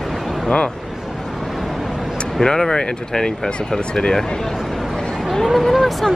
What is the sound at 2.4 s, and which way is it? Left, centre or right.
Speech, centre.